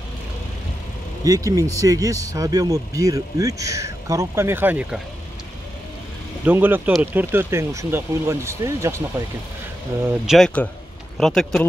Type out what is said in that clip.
2008, объему 1.3, коробка механика. Дөңгөлөктөрү төртөө тең ушундай куюлган дисте, жакшынакай экен. Жайкы протектор.